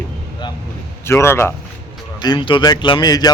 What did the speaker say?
জোড়াটা ডিম তো দেখলামই। এই যে।